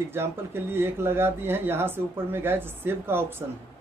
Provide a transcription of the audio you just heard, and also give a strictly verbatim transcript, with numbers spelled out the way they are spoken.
Example के लिए एक लगा दिए हैं। यहाँ से ऊपर में गाइज सेव का ऑप्शन है।